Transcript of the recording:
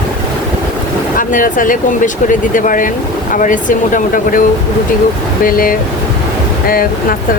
আপনারা চাইলে কম বেশ করে দিতে পারেন, আবার এসে মোটা মোটা করেও রুটি বেলে নাস্তার।